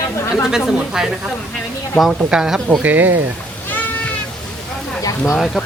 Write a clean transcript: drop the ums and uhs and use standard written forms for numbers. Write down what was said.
อันนี้จะเป็นสมุนไพรนะครับ วางตรงกลางครับ โอเค มาครับ